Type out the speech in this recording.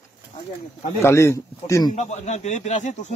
Kali tin.